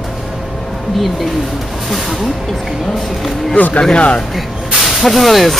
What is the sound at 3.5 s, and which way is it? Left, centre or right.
Speech, left.